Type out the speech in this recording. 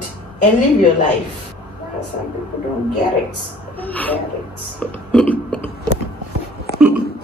And live your life. Some people don't get it. Don't get it.